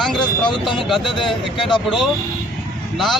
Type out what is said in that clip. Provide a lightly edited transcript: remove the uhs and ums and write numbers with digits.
కాంగ్రెస్ ప్రభుత్వం గద్దె ఎక్కేటప్పుడు.